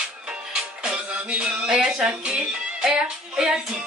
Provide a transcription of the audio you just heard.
Oya Shaki. Oya, oya.